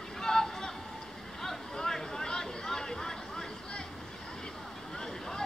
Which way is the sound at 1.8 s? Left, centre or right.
Centre.